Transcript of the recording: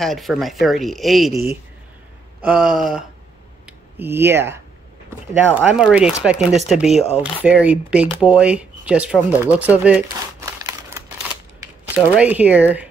Had for my 3080. Yeah. Now, I'm already expecting this to be a very big boy, just from the looks of it. So right here,